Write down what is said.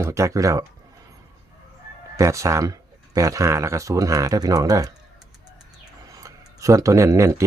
หัวจักอยู่แล้ว83 85แล้วก็05เด้อพี่น้องเด้อ ส่วนตัวเน้นเน้นติด